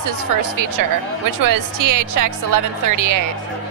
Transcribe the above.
His first feature, which was THX 1138.